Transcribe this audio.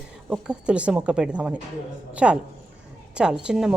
ఒక్క తులసి మొక్క పెడదామని. చాలు చాలు, చిన్న మొక్క.